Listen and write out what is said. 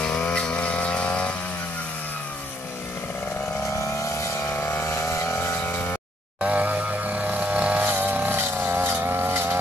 (no speech)